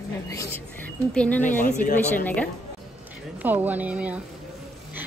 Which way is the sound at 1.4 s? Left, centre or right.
Left.